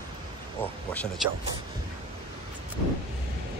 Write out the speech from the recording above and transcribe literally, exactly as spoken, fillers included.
哦，我现在讲。